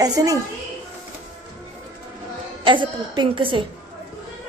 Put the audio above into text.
ऐसे नहीं, ऐसे पिंक से।